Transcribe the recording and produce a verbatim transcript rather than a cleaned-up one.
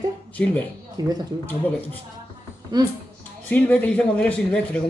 Silver. Silver está chulo. No, porque Mm. Silver te dicen cuando eres silvestre. Como